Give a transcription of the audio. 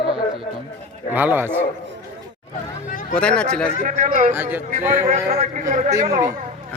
ভালো আছে। কোথায় নাচছিল আজকে? আজ হচ্ছে হাতিমুড়ি।